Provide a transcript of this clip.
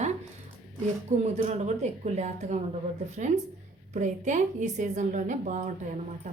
ఎక్కువ ముదురు ఉండకూడదు, ఎక్కువ లేతగా ఉండకూడదు ఫ్రెండ్స్. ఇప్పుడైతే ఈ సీజన్లోనే బాగుంటాయి అన్నమాట.